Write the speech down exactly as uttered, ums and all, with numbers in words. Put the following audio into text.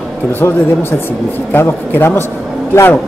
Que nosotros le demos el significado que queramos, claro.